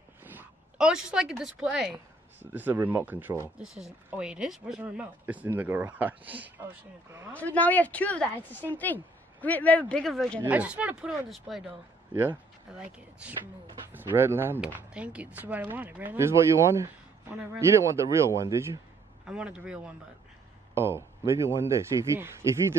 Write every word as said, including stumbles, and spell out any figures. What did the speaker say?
Oh, it's just like a display. This is a remote control. This isn't. Oh, wait, it is? Where's the remote? It's in the garage. Oh, it's in the garage? So now we have two of that. It's the same thing. We have a bigger version of Yeah. that. I just want to put it on display, though. Yeah? I like it. It's smooth. It's red Lambo. Thank you. This is what I wanted. Red Lambo. This is what you wanted? You I wanted red didn't want the real one, did you? I wanted the real one, but... Oh, maybe one day. See, if you Yeah. if you